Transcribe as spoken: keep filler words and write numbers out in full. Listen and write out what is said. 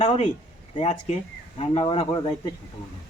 করি, তাই আজকে রান্না বান্না করার দায়িত্ব ছোট।